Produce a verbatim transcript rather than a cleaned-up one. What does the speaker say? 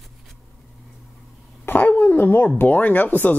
Probably one of the more boring episodes.